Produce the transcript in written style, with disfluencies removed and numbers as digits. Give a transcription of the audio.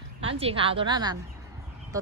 คันสีขาวตัวนั้นน่ะ